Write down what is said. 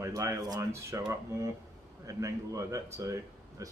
My layer lines show up more at an angle like that, so that's